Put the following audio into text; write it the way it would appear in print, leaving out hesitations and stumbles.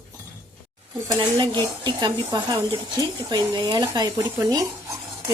இப்போ நல்லா கெட்டி கம்பிப்பாக வந்துடுச்சு. இப்போ இந்த ஏலக்காயை பொடி பண்ணி.